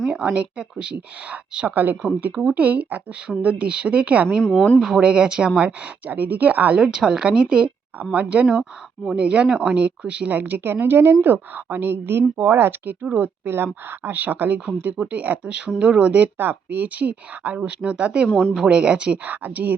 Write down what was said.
আমি অনেকটা খুশি। সকালে ঘুম থেকে উঠেই এত সুন্দর দৃশ্য দেখে আমি মন ভরে গেছে আমার। চারিদিকে আলোর ঝলকানিতে আমার যেন মনে যেন অনেক খুশি লাগছে। কেন জানেন তো? অনেক দিন পর আজকে একটু রোদ পেলাম, আর সকালে ঘুম থেকে উঠে এত সুন্দর রোদের তাপ পেয়েছি, আর উষ্ণতাতে মন ভরে গেছে। আর যেহেতু।